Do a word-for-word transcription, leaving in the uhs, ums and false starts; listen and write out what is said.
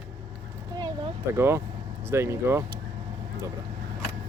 Którego? Tego. Zdejmij go. Dobra.